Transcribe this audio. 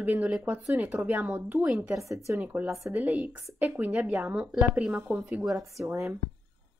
Risolvendo l'equazione troviamo due intersezioni con l'asse delle x e quindi abbiamo la prima configurazione.